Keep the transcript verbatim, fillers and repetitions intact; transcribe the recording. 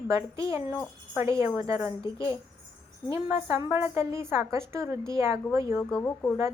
ಬಡ್ತಿಯನ್ನು ಪಡೆಯುವುದರೊಂದಿಗೆ ನಿಮ್ಮ ಸಂಬಳದಲ್ಲಿ ಸಾಕಷ್ಟು ವೃದ್ಧಿಯಾಗುವ ಯೋಗವೂ ಕೂಡ.